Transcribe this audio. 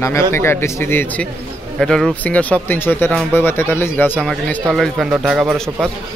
আমি আপনাকে অ্যাড্রেসটি দিয়েছি। এটা রূপসিঙ্গার শপ, 393/43, গাউসিয়া মার্কেট, নিচতলা, এলিফ্যান্ট রোড, ঢাকা 1205।